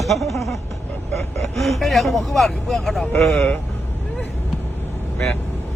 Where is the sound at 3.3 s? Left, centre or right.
Left.